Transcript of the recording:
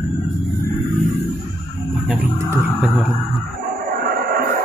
Banyak orang tidur, banyak orang.